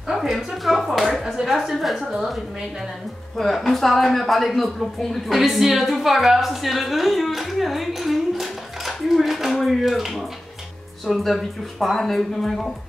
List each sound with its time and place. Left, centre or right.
0.1 s speech: centre
3.3 s speech: centre